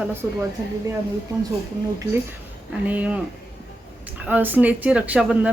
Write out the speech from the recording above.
सुरुवात झालेली आहे. अन्वी पण झोपून उठली आणि स्नेहची रक्षाबंधन.